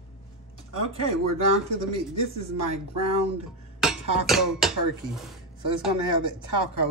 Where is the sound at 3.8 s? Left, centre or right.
Centre.